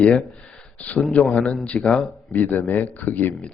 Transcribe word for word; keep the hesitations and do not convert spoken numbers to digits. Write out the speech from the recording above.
순종하는지가 믿음의 크기입니다.